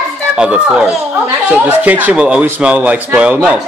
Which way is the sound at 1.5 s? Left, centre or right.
Right.